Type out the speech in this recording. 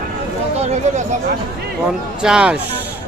50।